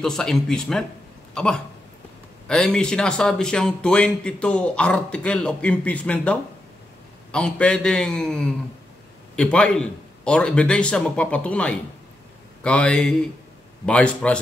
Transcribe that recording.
Sa impeachment. Aba, ay may sinasabi siyang 22 article of impeachment daw ang pwedeng i-file or ebidensya magpapatunay kay Vice President.